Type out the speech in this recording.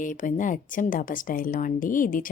అయిపోయింది. అచ్చం దాబా స్టైల్లో అండి ఇది.